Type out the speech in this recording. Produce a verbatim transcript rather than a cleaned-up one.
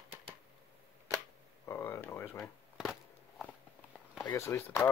Oh, that annoys me. I guess at least the top.